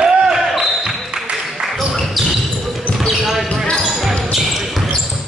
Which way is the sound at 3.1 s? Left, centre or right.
Centre.